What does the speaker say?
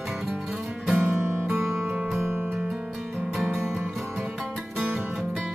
(no speech)